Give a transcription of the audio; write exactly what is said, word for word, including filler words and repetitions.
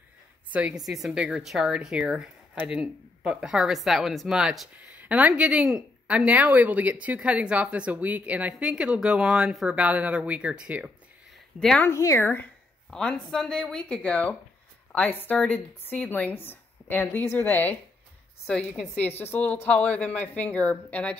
So you can see some bigger chard here. I didn't harvest that one as much. And I'm getting, I'm now able to get two cuttings off this a week, and I think it'll go on for about another week or two. Down here, on Sunday a week ago, I started seedlings, and these are they. So you can see it's just a little taller than my finger, and I